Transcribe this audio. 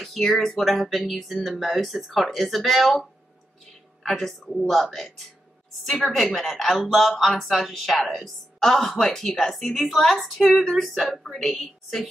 Here is what I have been using the most. It's called Isabelle. I just love it. Super pigmented. I love Anastasia shadows. Oh, wait till you guys see these last two. They're so pretty. So